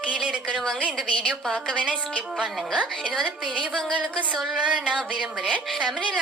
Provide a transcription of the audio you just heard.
கீழே இருக்கிறவங்க இந்த வீடியோ பார்க்க வேணா ஸ்கிப் பண்ணுங்க. இது வந்து பெரியவங்களுக்கு சொல்லணும்னு நான் விரும்புறேன். ஃபேமிலி.